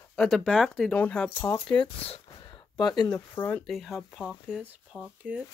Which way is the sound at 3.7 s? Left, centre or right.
Centre.